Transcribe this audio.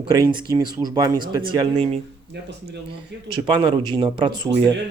Ukraińskimi służbami specjalnymi? Я посмотрел на анкету. Czy pana rodzina pracuje?